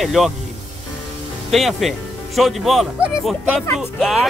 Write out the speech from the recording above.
Melhor, guerreiro. Tenha fé. Show de bola? Portanto, a